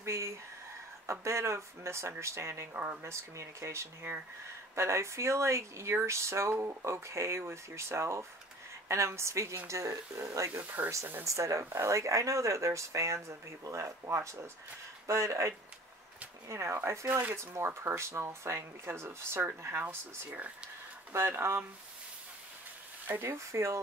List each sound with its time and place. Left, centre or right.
0.0 s speech: right
3.0 s speech: right
17.1 s speech: right
20.2 s speech: right
21.1 s speech: right
23.0 s speech: right
23.3 s speech: right